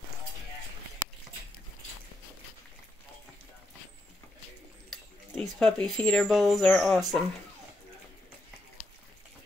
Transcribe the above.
These puppy feeder bowls are awesome.